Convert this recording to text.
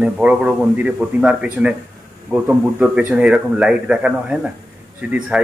বড় বড় মন্দিরে প্রতিমার পেছনে, গৌতম বুদ্ধর পেছনে এরকম লাইট দেখানো হয় না, শিরডি সাই।